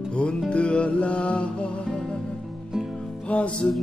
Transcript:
Hồn tựa là hoa, hoa rực.